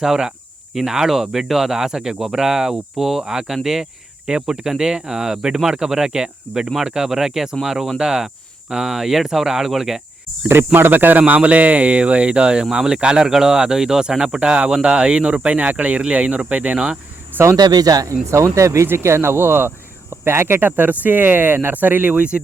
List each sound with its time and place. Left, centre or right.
0.0 s speech: centre
10.8 s speech: right
11.3 s speech: right
17.3 s speech: right
18.0 s speech: right
18.9 s speech: right